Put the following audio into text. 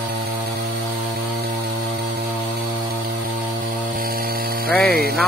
Hei,